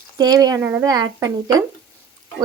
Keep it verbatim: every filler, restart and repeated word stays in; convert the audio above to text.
தேவையான அளவு ஆட் பண்ணிவிட்டு.